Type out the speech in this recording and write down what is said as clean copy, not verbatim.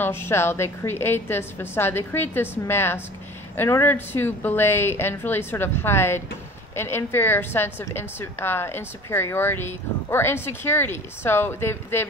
Shell. They create this facade. They create this mask in order to belay and really sort of hide an inferior sense of insuperiority or insecurity. So they've